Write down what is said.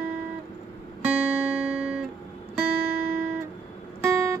(no speech)